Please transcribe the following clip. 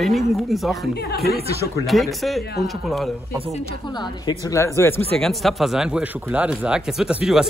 Wenigen guten Sachen. Kekse, Schokolade. Kekse und Schokolade. Also Kekse und Schokolade. Kekse, Schokolade. So, jetzt müsst ihr ganz tapfer sein, wo ihr Schokolade sagt. Jetzt wird das Video was